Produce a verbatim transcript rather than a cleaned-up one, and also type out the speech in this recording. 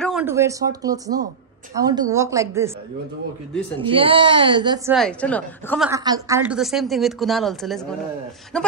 Don't want to wear short clothes, no. I want to walk like this. You want to walk with this and change? Yes, that's right. Chalo, come on. I, I- I'll do the same thing with Kunal also. Let's go. No, but.